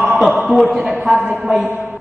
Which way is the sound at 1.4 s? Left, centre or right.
Centre.